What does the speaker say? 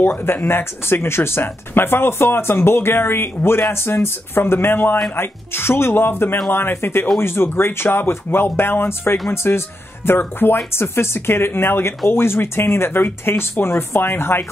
For that next signature scent. My final thoughts on Bvlgari Wood Essence from the Men line. I truly love the Men line. I think they always do a great job with well-balanced fragrances that are quite sophisticated and elegant, always retaining that very tasteful and refined high